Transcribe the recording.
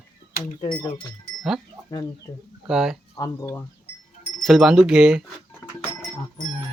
नंतर जाऊ. हा? नंतर. काय? आंबवा. चल, बांधू घे. आपण.